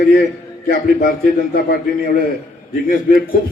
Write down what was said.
કરીએ કે આપણી ભારતીય જનતા પાર્ટીની હવે જિજ્ઞેશભાઈ ખૂબ.